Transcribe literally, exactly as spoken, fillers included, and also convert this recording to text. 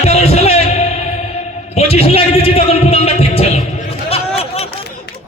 তেরো সালে পঁচিশ লাখ দিচ্ছি, তখন প্রধানটা ঠিক ছিল।